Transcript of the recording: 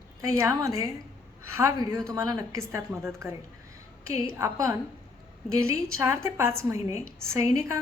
तर यामध्ये हा व्हिडिओ तुम्हाला नक्कीच त्यात मदत करेल की आपण गेली 4 ते 5 महिने सैनिकां.